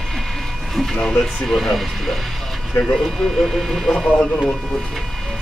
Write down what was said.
Now let's see what happens to that. It's gonna go, I don't know what to do.